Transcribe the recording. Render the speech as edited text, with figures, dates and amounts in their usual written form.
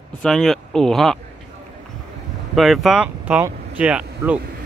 3月5号，北方逢甲路。